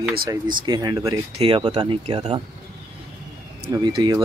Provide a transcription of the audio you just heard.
ये शायद इसके हैंड ब्रेक थे या पता नहीं क्या था। अभी तो ये।